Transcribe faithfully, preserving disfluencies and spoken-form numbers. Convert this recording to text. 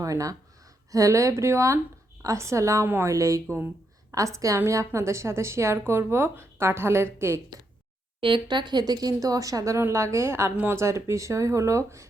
হয় না। Hello everyone, আসসালামু আলাইকুম। আজকে আমি আপনাদের সাথে শেয়ার করব কাঁঠালের কেক। কেকটা খেতে কিন্তু অসাধারণ লাগে, আর মজার বিষয় হলো